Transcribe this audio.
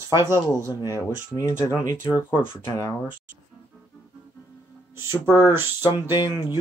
5 levels in it, which means I don't need to record for 10 hours. Super something.